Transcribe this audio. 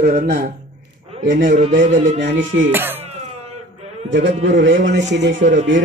ಎನ್ನೆ ಹೃದಯದಲ್ಲಿ ಧ್ಯಾನಿಸಿ ಜಗದ್ಗುರು ರೇವಣಸಿದ್ದೇಶ್ವರ.